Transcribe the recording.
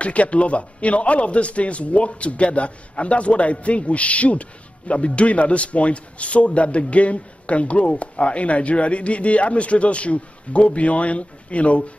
Cricket lover. You know, all of these things work together, and that's what I think we should be doing at this point so that the game can grow in Nigeria. The administrators should go beyond, you know,